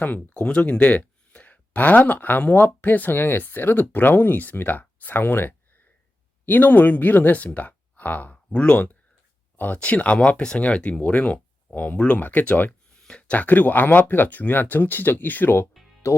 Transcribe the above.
참 고무적인데 반암호화폐 성향의 세르드 브라운이 있습니다. 상원에. 이놈을 밀어냈습니다. 물론 친암호화폐 성향을 띈 모레노, 물론 맞겠죠. 자, 그리고 암호화폐가 중요한 정치적 이슈로.